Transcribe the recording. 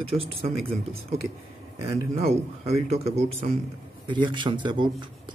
Just some examples. Okay, and now I will talk about some reactions about.